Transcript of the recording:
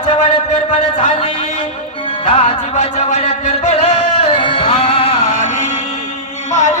वाड्यात गडबड झाली, दाजीबाच्या वाड्यात गडबड झाली. मारी.